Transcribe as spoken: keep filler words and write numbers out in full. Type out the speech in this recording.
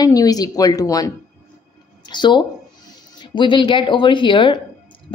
Nu is equal to one. So we will get over here.